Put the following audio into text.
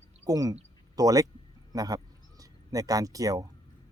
กุ้งตัวเล็กนะครับ ในการเกี่ยว